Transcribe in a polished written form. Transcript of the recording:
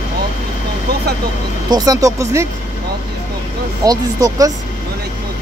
99. 99lik 609 609. 02.